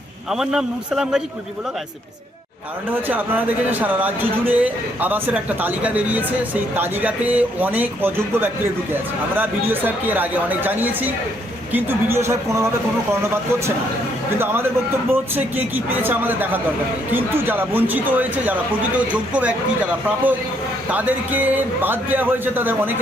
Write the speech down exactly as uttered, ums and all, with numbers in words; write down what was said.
আমার নাম নুরসালাম Gazi, Kulpi block ISF president. কারণটা হচ্ছে, আপনারা দেখেছেন সারা রাজ্য জুড়ে আবাসের একটা তালিকা বেরিয়েছে, সেই তালিকাতে অনেক অযোগ্য ব্যক্তিরা ঢুকে আছে। আমরা বিডিও সাহেবকে এর আগে অনেক জানিয়েছি, কিন্তু বিডিও সাহেব কোনোভাবে কোনো কর্ণপাত করছে না। কিন্তু আমাদের বক্তব্য হচ্ছে, কে কী পেয়েছে আমাদের দেখার দরকার নেই, কিন্তু যারা বঞ্চিত হয়েছে, যারা প্রকৃত যোগ্য ব্যক্তি, যারা প্রাপক, তাদেরকে বাদ দেওয়া হয়েছে। তাদের অনেক।